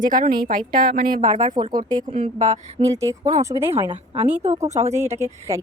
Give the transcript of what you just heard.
যে কারণে এই পাইপটা মানে বারবার ফোল্ড করতে বা মিলতে কোনো অসুবিধাই হয় না। আমি তো খুব সহজেই এটাকে ক্যারি।